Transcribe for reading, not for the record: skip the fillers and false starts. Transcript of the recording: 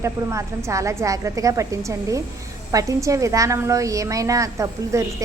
అప్పుడు మాత్రం చాలా జాగ్రత్తగా పట్టించండి. పట్టించే విధానంలో ఏమైనా తప్పులు దొరికితే.